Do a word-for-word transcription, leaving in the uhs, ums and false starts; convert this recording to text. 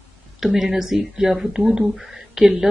तो मेरे नज़दीक या वदूदु के।